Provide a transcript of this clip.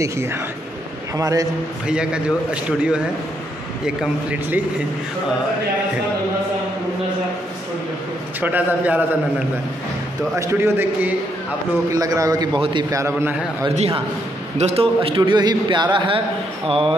देखिए हमारे भैया का जो स्टूडियो है ये कम्प्लीटली छोटा सा प्यारा सा नन्हा सा। तो स्टूडियो देख के आप लोगों को लग रहा होगा कि बहुत ही प्यारा बना है। और जी हाँ दोस्तों, स्टूडियो ही प्यारा है और।